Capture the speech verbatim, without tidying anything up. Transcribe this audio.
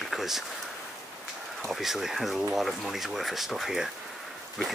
Because obviously there's a lot of money's worth of stuff here. We can